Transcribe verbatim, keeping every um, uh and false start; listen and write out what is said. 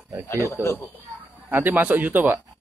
Nah, gitu. Nanti masuk YouTube, Pak.